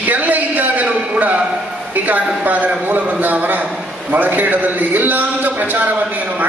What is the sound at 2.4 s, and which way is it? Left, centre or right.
A man's voice, right.